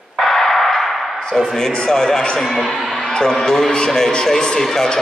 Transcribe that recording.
So from the inside, Aisling Drumgoole, Sinead Tracy, Catherine.